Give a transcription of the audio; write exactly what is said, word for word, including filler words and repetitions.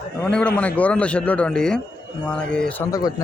ఇవన్నీ కూడా మనకి గోరంట్ల షెడ్లో అండి, మనకి సంతకు వచ్చినాయి.